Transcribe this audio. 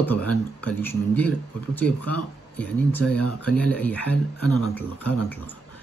طبعا قال لي شنو ندير؟ قلت له تيبقى يعني انت، قال لي على اي حال أنا غنطلقها.